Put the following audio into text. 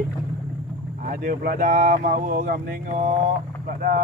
Ada pula dah mak orang menengok. Pula dah.